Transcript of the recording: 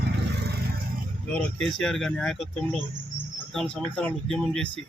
గౌరవ కేసీఆర్ గారి నాయకత్వంలో 14 సంవత్సరాలు ఉద్యమం చేసి.